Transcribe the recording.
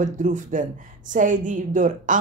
Bedroefden, zij die door.